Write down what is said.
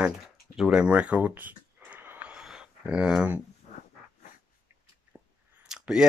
There's all them records. But yeah,